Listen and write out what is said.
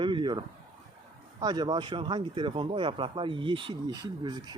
Biliyorum. Acaba şu an hangi telefonda o yapraklar yeşil yeşil gözüküyor?